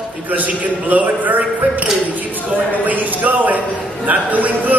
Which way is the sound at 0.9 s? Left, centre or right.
Right.